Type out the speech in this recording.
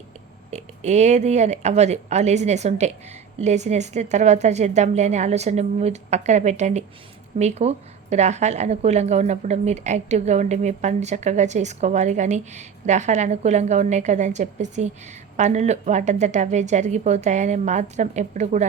ఏది అని అవ్వదు. ఆ లేజినెస్ ఉంటే లేజినెస్ తర్వాత చేద్దాంలే అనే ఆలోచన మీరు పక్కన పెట్టండి. మీకు గ్రహాలు అనుకూలంగా ఉన్నప్పుడు మీరు యాక్టివ్గా ఉండి మీ పనులు చక్కగా చేసుకోవాలి. కానీ గ్రహాలు అనుకూలంగా ఉన్నాయి కదా అని చెప్పేసి పనులు వాటంతట అవే జరిగిపోతాయని మాత్రం ఎప్పుడు కూడా.